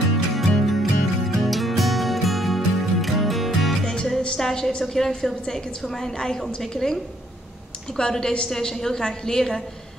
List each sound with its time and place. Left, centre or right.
0.4 s music: centre
3.8 s music: left
4.4 s a sound: centre
4.7 s a woman's voice: centre